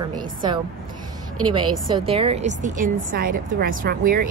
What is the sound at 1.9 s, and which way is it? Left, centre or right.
A woman's voice, centre.